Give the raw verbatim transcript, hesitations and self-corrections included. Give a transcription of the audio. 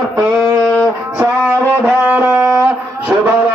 సావధాన శుభ.